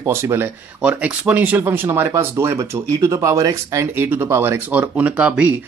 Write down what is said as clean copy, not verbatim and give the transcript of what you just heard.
Possible है। और exponential function हमारे पास दो है बच्चों, e to the power x and a to the power x, और उनका भी